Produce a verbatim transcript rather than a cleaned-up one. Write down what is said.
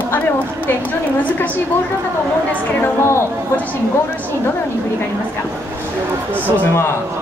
雨も降って非常に難しいボールだったと思うんですけれども、ご自身ゴールシーンどのように振り返りますか？そうですね、まあ。